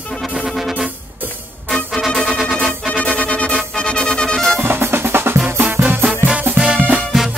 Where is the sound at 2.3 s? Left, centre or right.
Centre.